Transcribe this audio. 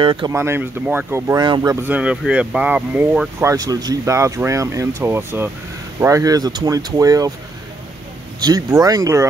America. My name is DeMarco Brown, representative here at Bob Moore Chrysler Jeep Dodge Ram in Tulsa. Right here is a 2012 Jeep Wrangler.